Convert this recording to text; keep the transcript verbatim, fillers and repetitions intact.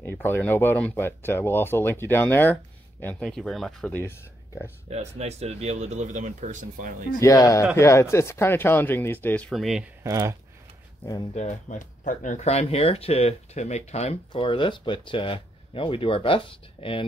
You probably know about them, but uh, we'll also link you down there. And thank you very much for these guys. Yeah, it's nice to be able to deliver them in person finally. So. Yeah, yeah, it's it's kind of challenging these days for me uh, and uh, my partner in crime here to, to make time for this, but uh, you know, we do our best. And